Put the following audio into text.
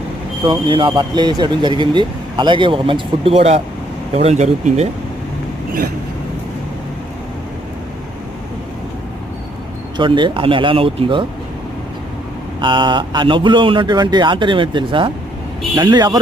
So నేను ఆ బట్టలు వేసేయడం జరిగింది. అలాగే ఒక మంచి ఫుడ్ కూడా ఇవ్వడం జరుగుతుంది. చూడండి ఆమె ఎలా నవ్వుతుందో. ఆ నవ్వులో ఉన్నటువంటి ఆంతర్యం ఏంటి తెలుసా? నన్ను ఎవరు